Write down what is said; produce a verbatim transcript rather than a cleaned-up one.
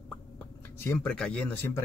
Siempre cayendo, siempre.